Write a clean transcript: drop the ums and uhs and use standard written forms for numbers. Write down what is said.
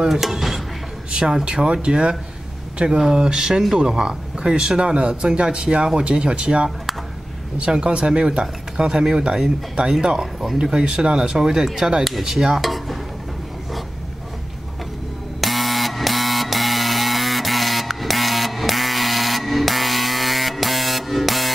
想调节这个深度的话，可以适当的增加气压或减小气压。像刚才没有打印到，我们就可以适当的稍微再加大一点气压。